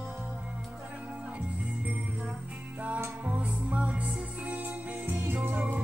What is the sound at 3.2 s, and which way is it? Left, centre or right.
Music, right.